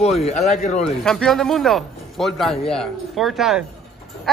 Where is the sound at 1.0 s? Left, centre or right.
Centre.